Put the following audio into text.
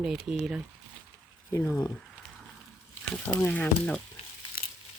ได้ทีเลย พี่น้อง หักเอางามันดอก